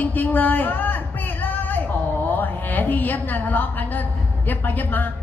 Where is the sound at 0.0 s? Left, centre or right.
Left.